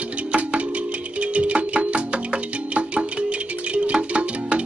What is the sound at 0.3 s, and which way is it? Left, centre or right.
Music, right.